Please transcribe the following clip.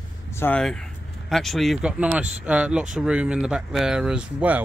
So actually you've got nice lots of room in the back there as well.